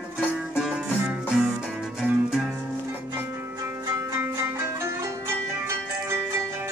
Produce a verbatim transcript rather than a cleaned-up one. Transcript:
(no speech)